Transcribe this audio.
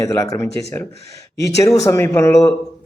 నేతలు ఆక్రమించేశారు. ఈ చెరువు సమీపంలో